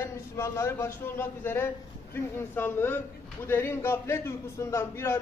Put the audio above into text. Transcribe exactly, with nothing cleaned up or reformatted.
Müslümanları başta olmak üzere tüm insanlığı bu derin gaflet uykusundan bir an